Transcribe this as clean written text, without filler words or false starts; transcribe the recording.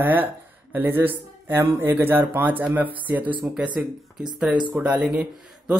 है laser M1005 MFC है, तो इसको कैसे किस तरह इसको डालेंगे।